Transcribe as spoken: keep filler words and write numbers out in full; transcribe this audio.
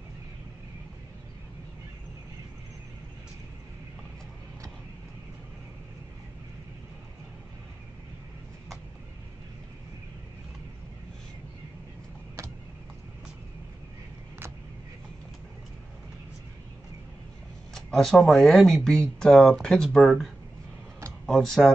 I saw Miami beat, uh, Pittsburgh on Saturday.